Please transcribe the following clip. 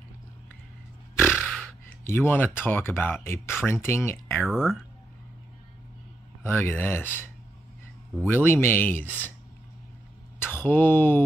You want to talk about a printing error? Look at this. Willie Mays.